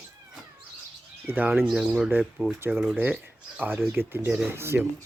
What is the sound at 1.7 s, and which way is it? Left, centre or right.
Speech, centre.